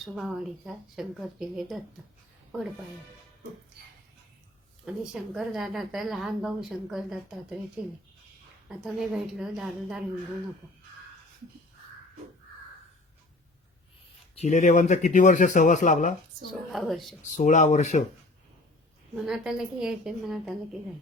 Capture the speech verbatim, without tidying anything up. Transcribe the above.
सुभावाडीचा शंकर चिले दत्त पडपाया आणि शंकरदादाचा लहान भाऊ शंकर दत्तात्रय चिले. आता मी भेटलो दारूदार हिंडू नको. चिलेदेवांचा किती वर्ष सहवास लाभला? सोळा वर्ष. सोळा वर्ष. मनात आलं की यायचे, मनात आलं की जायचं.